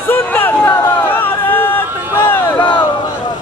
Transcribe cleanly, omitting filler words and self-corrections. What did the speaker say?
सुन्नत।